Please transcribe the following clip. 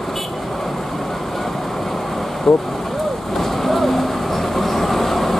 Hop.